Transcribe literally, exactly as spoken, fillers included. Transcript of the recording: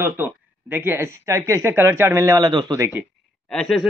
दोस्तों। देखिए इस टाइप के इसके कलर चार्ट मिलने वाला है दोस्तों। देखिए ऐसे ऐसे।